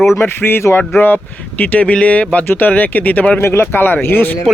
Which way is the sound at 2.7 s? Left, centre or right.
Left.